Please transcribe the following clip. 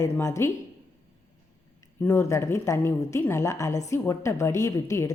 இது மாதிரி இன்னொரு தடவையும் தண்ணி ஊற்றி நல்லா அலசி ஒட்டை வடியை விட்டு எடுத்து.